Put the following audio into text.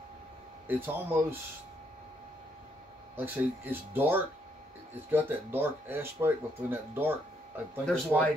It's almost, like I say, it's dark. It's got that dark aspect, but in that dark, I think there's light.